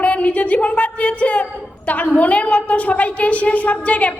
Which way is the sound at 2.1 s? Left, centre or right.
Left.